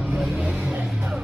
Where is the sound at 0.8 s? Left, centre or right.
Centre.